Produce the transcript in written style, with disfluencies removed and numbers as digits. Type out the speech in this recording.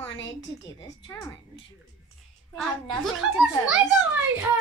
Wanted to do this challenge. We have nothing to post. Lego I have.